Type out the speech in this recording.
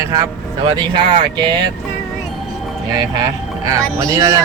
ครับ สวัสดีค่ะเกส ไงคะอ่ะวันนี้เราจะ